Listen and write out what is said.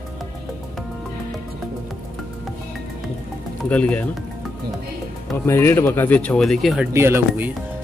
गल गया है ना, और मैरिनेट काफ़ी अच्छा हुआ। देखिए हड्डी अलग हो गई है।